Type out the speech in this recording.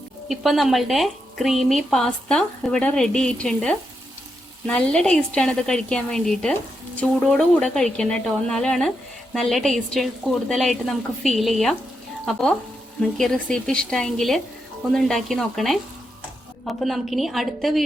ഇപ്പം നമ്മളുടെ creamy pasta ഇവിടെ റെഡി ആയിട്ടുണ്ട്. നല്ല ടേസ്റ്റാണ് ഇത് കഴിക്കാൻ വേണ്ടിയിട്ട്. ചൂടോട് കൂടെ കഴിക്കണം കേട്ടോ, എന്നാലാണ് നല്ല ടേസ്റ്റ് കൂടുതലായിട്ട് നമുക്ക് ഫീൽ ചെയ്യാം. അപ്പോൾ നിങ്ങൾക്ക് ഈ റെസിപ്പി ഇഷ്ടമായെങ്കിൽ ഒന്ന് ഉണ്ടാക്കി നോക്കണേ. അപ്പോൾ നമുക്കിനി അടുത്ത